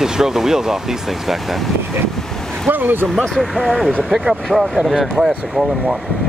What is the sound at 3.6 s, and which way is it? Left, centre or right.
Speech, centre.